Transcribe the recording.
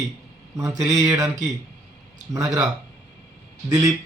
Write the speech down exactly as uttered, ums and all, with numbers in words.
మనం తెలియజేయడానికి మన దగ్గర దిలీప్.